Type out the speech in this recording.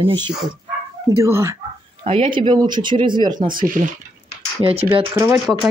Насыпать. Да. А я тебе лучше через верх насыплю. Я тебе открывать пока.